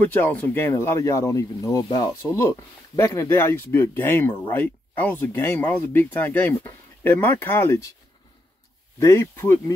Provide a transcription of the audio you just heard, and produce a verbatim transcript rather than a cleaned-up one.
Put y'all on some game that a lot of y'all don't even know about. So look, back in the day, I used to be a gamer, right? I was a gamer. I was a big time gamer. At my college, they put me